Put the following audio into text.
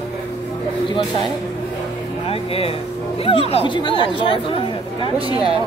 Do you want to try it? I guess. Would you really like to try it? Where's she at?